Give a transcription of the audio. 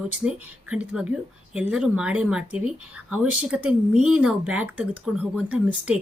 ಯೋಚನೆ ಖಂಡಿತವಾಗಿಯೂ ಎಲ್ಲರೂ ಮಾಡೇ ಮಾಡ್ತೀವಿ. ಅವಶ್ಯಕತೆ ಮೀರಿ ನಾವು ಬ್ಯಾಗ್ ತೆಗೆದುಕೊಂಡು ಹೋಗುವಂಥ ಮಿಸ್ಟೇಕ್.